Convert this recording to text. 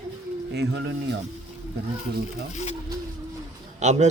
এই হলো নিয়ম। উঠাও। আমরা।